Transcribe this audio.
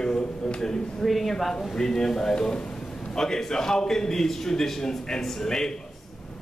Okay. Reading your Bible. Reading your Bible. Okay, so how can these traditions enslave us?